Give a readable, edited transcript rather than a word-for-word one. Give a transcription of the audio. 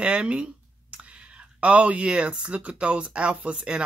Hear me? Oh, yes. Look at those alphas. And